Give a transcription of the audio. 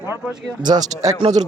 Just এক নজর।